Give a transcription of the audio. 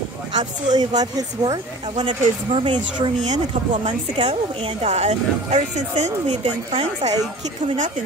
Absolutely love his work. One of his mermaids drew me in a couple of months ago, and ever since then we've been friends. I keep coming up and